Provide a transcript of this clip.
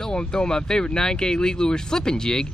I'm throwing my favorite 9K Elite Lures flipping jig.